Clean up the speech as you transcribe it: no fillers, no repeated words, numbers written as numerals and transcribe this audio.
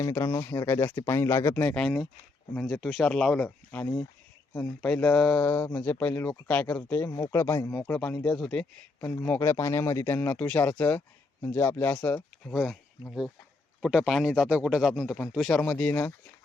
मित्रांनो, याला काही जास्ती पाणी लागत नाही, काही नाही. म्हणजे तुषार लावलं आणि पहिलं म्हणजे पहिले लोक काय करत होते, मोकळं पाणी देत होते. पण मोकळ्या पाण्यामध्ये त्यांना तुषारचं म्हणजे आपल्या असं म्हणजे कुठं पाणी जातं, कुठं जात नव्हतं. पण तुषारमध्ये ना.